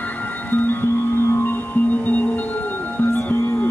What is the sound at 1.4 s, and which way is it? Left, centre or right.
Music, left.